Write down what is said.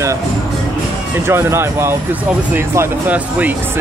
Enjoying the night while, because obviously it's like the first week.